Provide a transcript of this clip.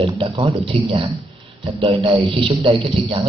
Định đã có được thiên nhãn. Thành đời này khi xuống đây cái thiên nhãn.